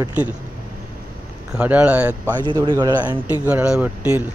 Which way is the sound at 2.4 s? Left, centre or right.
Centre.